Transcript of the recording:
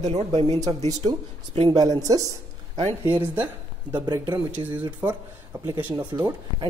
The load by means of these two spring balances, and here is the brake drum which is used for application of load. And